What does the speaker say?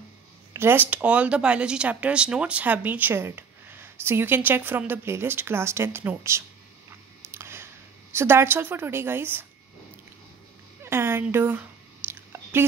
Rest all the biology chapters notes have been shared. So you can check from the playlist class 10th notes. So that's all for today, guys. And please.